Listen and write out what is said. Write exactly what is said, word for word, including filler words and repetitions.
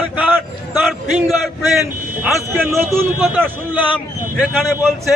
Card, তার fingerprint. আজকে নতুন কথা শুনলাম, এখানে বলছে।